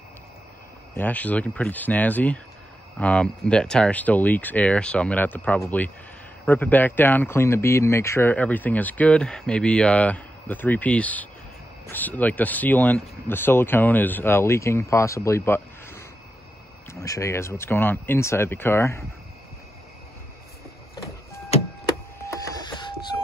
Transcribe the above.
Yeah, she's looking pretty snazzy. That tire still leaks air, so I'm gonna have to probably rip it back down, clean the bead, and make sure everything is good. Maybe the three-piece, like the sealant, the silicone is leaking possibly, but let me show you guys what's going on inside the car. So